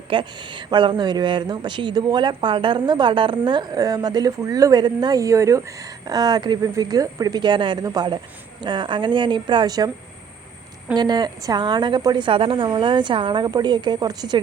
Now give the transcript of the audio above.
ഒക്കെ വളർന്നു വരുമായിരുന്നു. പക്ഷേ ഇതുപോലെ പടർന്ന് പടർന്ന് മതിൽ ഫുള്ള് വരുന്ന ഈ ഒരു ക്രീപ്പിംഗ് ഫിഗ് പിടിപ്പിക്കാനായിരുന്നു പാട്. അങ്ങനെ ഞാൻ ഈ പ്രാവശ്യം ഇങ്ങനെ ചാണകപ്പൊടി, സാധാരണ നമ്മൾ ചാണകപ്പൊടിയൊക്കെ കുറച്ച് ചെടി.